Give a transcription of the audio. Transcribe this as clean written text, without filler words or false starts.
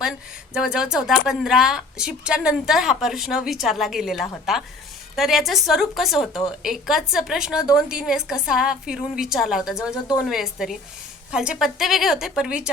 पण जवळजवळ 14-15 शिफ्टच्या नंतर हा प्रश्न विचारला गेलेला होता. तर याचं स्वरूप कसं होतं, एकच प्रश्न 2-3 वेळेस कसा फिरून विचारला होता, जवळजवळ 2 वेळेस तरी. खालचे पत्ते वेगळे होते, पर.